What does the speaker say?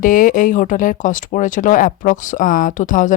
Day এই হোটেলের cost পড়েছিল অ্যাপ্রক্স 2000।